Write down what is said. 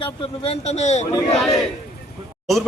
హెలికాప్టర్లు వెంటనే.